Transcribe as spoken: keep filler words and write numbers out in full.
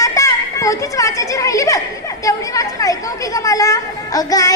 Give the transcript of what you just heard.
आता पोथीच वाचायची राहिली बघ, तेवढी वाचून ऐकव की ग मला. अगं.